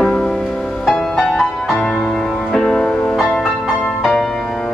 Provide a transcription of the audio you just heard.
(no speech)